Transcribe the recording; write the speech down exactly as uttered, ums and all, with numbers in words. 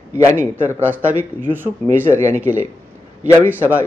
यांनी तर प्रास्ताविक युसुफ मेजर यांनी केले. यावेळी सभा.